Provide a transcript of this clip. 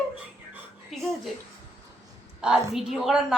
ঠিক আছে, আর ভিডিও করার না।